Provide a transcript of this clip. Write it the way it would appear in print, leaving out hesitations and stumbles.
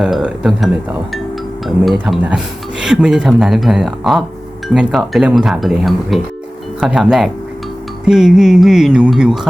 ต้องทำอะไรต่อวะไม่ได้ทำนาน ไม่ได้ทำนานต้องทำอะไรต่ออ๋องั้นก็ไปเริ่มคำถามกันเลยครับโอเคคำถามแรก พี่พี่พี่หนูหิวข้าว